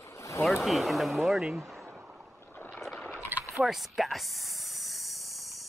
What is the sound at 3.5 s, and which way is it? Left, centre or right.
Snake, centre.